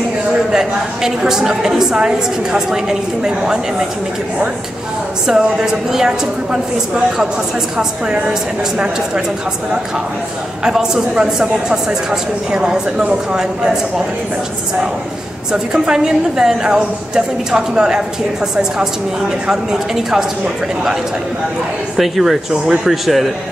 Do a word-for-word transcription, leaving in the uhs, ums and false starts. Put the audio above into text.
That any person of any size can cosplay anything they want and they can make it work. So there's a really active group on Facebook called Plus Size Cosplayers, and there's some active threads on cosplay dot com. I've also run several plus size costuming panels at MomoCon and several other conventions as well. So if you come find me at an event, I'll definitely be talking about advocating plus size costuming and how to make any costume work for any body type. Thank you, Rachel. We appreciate it.